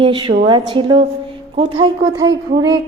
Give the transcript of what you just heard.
শোয়া ছিল, কোথায় কোথায় ঘুরে।